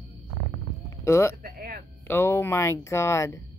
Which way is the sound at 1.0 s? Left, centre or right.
Centre.